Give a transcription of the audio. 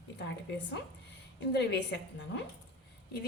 ఈ తాటిపేసం ఇందులో వేసేస్తున్నాను. ఇది.